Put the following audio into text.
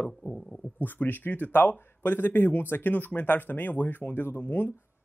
O curso por escrito e tal. Podem fazer perguntas aqui nos comentários também, eu vou responder todo mundo.